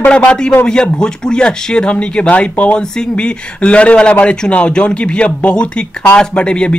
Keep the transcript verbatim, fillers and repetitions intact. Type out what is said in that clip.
बड़ा बात ई बा भैया, भोजपुरिया शेर हमनी के भाई पवन सिंह भी लड़े वाला बाड़े चुनाव, जौन की भैया बहुत ही खास बाटे भैया।